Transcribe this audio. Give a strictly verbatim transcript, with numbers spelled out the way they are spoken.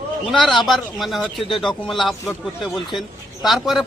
ওনার আবার মানে হচ্ছে যে ডকুমেন্ট আপলোড করতে বলছেন। তারপরে।